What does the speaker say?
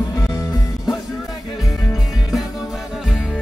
What's your record? Tell the weather.